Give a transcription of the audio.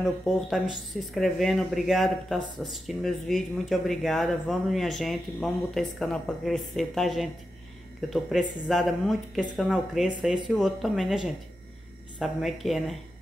Meu povo tá me se inscrevendo, obrigada por estar assistindo meus vídeos, muito obrigada. Vamos, minha gente, vamos botar esse canal para crescer, tá, gente? Eu tô precisada muito que esse canal cresça, esse e o outro também, né, gente? Sabe como é que é, né?